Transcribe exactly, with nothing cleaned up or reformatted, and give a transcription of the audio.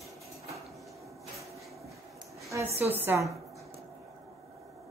Un sauce.